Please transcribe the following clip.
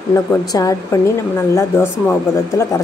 இன்னும் கொஞ்சம் ஆட் பண்ணி நம்ம நல்லா தோசை மாவு பதத்தில் கரைச்சி.